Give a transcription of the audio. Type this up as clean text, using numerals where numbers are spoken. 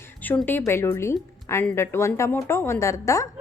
ಶುಂಠಿ, ಬೆಳ್ಳುಳ್ಳಿ ಆ್ಯಂಡ್ ಒಂದು ಟೊಮೊಟೊ, ಒಂದು ಅರ್ಧ.